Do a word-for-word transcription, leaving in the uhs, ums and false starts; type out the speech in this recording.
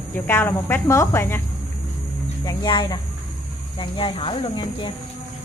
Chiều cao là một mét mốt rồi nha. Dàn dai nè, dàn dai hở luôn nha anh chị em.